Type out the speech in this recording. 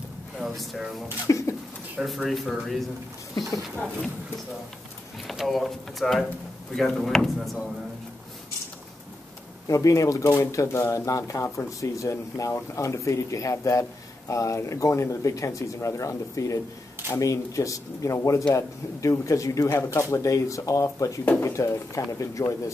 That was terrible. They're free for a reason. So, oh well, it's all right. We got the wins. That's all that matters. You know, being able to go into the non-conference season now undefeated, you have that. Going into the Big Ten season, rather, undefeated. I mean, just, you know, what does that do? Because you do have a couple of days off, but you do get to kind of enjoy this.